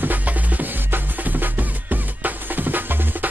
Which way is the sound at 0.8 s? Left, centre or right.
Right.